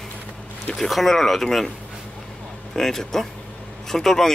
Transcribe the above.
이렇게 카메라를 놔두면 표현이 될까? 손돌방이.